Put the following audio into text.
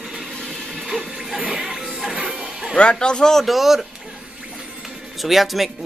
Right, dude. So we have to make.